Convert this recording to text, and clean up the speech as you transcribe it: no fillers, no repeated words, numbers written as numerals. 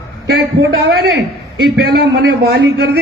ક્યાંય ખોટ આવે ને એ પહેલા મને વાલી કરી દે.